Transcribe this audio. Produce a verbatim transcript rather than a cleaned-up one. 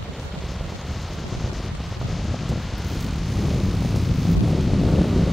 (no speech)